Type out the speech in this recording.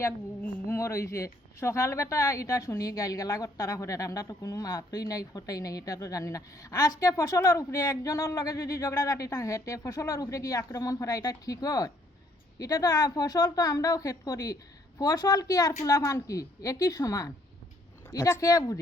গুমর হয়েছে। সকাল বেটা এটা শুনি গাইল গালাগত তারা করে, আমরা তো কোনো মাতই নাই, ফটাই নাই, এটা তো জানি না। আজকে ফসলের উপরে একজনের লগে যদি ঝগড়াঝাটি থাকে, তে ফসলের উপরে কি আক্রমণ করা এটা ঠিক হয়? এটা তো ফসল তো আমরাও খেত করি, ফসল কি আর ফুলাফান কি একই সমান, এটা খেয়ে বুঝে।